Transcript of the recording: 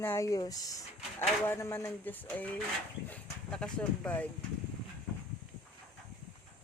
Inayos. Awa naman ng Diyos ay nakasurvive.